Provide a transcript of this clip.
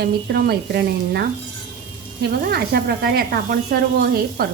मित्रमैत्रिणींना. हे बघा, अशा प्रकारे आता आपण सर्व हे.